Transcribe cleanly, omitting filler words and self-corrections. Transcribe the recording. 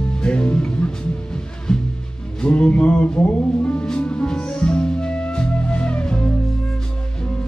Then will my voice.